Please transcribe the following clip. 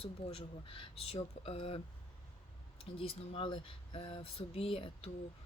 Божого, щоб дійсно мали в собі ту.